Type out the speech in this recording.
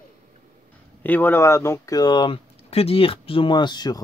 Et voilà, donc que dire plus ou moins sur